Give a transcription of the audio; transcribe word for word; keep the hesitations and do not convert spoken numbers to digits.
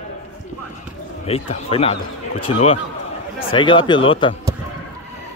Eita, foi nada. Continua. Segue lá, pelota.